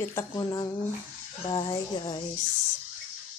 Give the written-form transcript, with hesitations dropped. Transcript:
Ako ng bahay, guys.